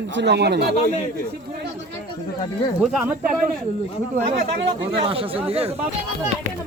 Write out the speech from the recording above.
ছিল আমার। বলছে আমার তো একদম শুধু। আমাদের বাসা চলে গেছে।